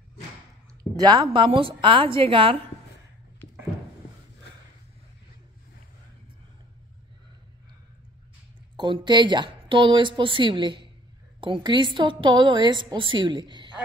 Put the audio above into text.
Ya vamos a llegar con Teya, todo es posible. Con Cristo todo es posible.